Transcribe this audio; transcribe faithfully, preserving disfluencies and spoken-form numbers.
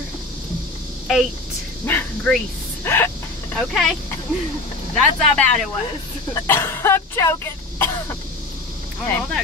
Ate grease. Okay. That's how bad it was. I'm choking. Okay. All that.